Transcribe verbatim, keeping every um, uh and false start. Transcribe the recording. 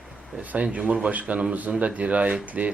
Sayın Cumhurbaşkanımızın da dirayetli.